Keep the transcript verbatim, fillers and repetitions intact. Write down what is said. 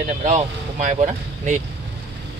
តែម្ដងពុកម៉ែបងណានេះ។